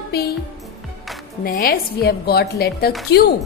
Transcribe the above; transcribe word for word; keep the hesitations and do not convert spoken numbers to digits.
P. Next we have got letter Q.